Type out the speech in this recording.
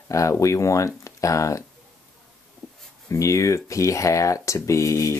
We want mu of p hat to be